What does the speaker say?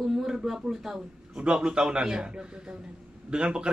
Umur 20 tahun. 20 tahunan ya. 20 tahunan. Dengan pekerjaan.